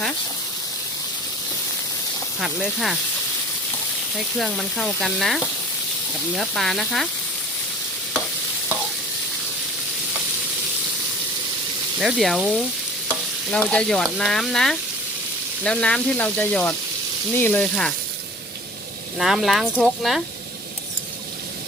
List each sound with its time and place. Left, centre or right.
2.4 s frying: centre
4.1 s frying: centre
11.9 s frying: centre
13.5 s frying: centre
17.3 s speech: left
17.6 s frying: centre
19.2 s frying: centre